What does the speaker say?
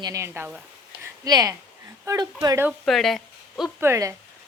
ഇങ്ങനെ ഉണ്ടാവുക അല്ലേ? അവിടെ ഉപ്പടെ ഉപ്പടെ ഉപ്പടെ.